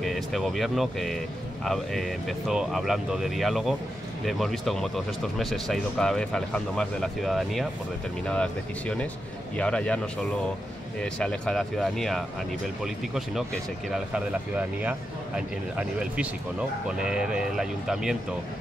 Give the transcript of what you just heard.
Este gobierno que empezó hablando de diálogo, le hemos visto como todos estos meses se ha ido cada vez alejando más de la ciudadanía por determinadas decisiones y ahora ya no solo se aleja de la ciudadanía a nivel político, sino que se quiere alejar de la ciudadanía a nivel físico, ¿no? Poner el ayuntamiento